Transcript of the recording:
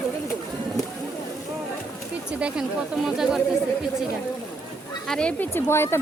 পিচ্ছি দেখেন কত মজা করতেছে পিচ্ছিরা। আর এই পিচ্ছি ভয়তে।